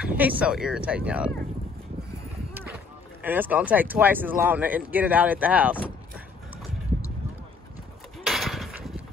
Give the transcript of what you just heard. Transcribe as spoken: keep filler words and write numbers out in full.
He's so irritating, y'all. And it's gonna take twice as long to get it out at the house.